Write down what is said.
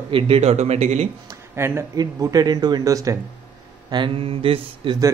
It did automatically and it booted into Windows 10, and this is the